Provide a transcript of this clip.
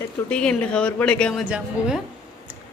તૂટી ગઈ એટલે ખબર પડે કે આમાં જાંબુ હે.